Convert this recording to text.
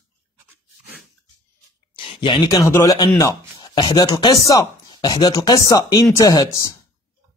يعني كنهضروا على ان احداث القصة انتهت.